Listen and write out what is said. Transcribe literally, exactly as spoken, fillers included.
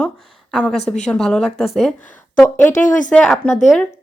আমার কাছে ভীষণ ভালো লাগতেছে। তো এটাই হয়েছে আপনাদের।